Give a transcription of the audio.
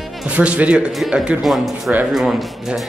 The first video, a good one for everyone.